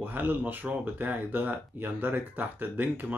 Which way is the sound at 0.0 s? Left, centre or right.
Right.